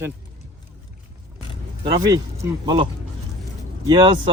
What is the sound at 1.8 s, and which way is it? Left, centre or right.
A man's voice, centre.